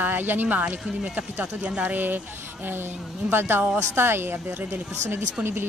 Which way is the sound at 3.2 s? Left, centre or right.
Right.